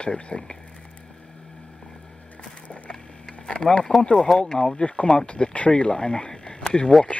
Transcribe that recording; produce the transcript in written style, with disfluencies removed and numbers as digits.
Two think. Well, I've come to a halt now. I've just come out to the tree line. Just watch.